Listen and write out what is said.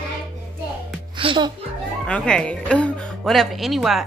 Okay, whatever. Anyway,